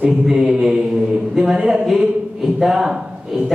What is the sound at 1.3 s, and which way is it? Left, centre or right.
Speech, centre.